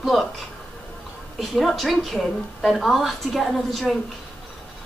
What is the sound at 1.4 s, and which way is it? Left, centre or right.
A woman's voice, centre.